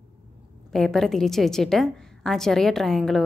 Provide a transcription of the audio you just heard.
Paper തിരിച്ച് വെച്ചിട്ട് ആ ചെറിയ ട്രയാങ്കിൾ.